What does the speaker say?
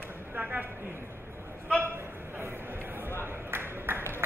Pitää kästä kiinni. Stop!